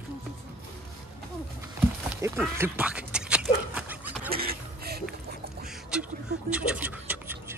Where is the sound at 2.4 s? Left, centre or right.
Centre.